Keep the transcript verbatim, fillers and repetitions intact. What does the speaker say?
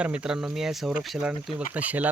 तर मित्रांनो, मी आहे सौरभ शेलार आणि तुम्ही बघता शेलार.